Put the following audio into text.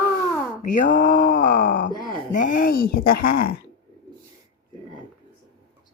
Ja. Där. Nej, det här. Där.